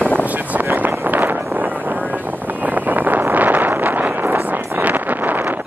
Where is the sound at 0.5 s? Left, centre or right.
Right.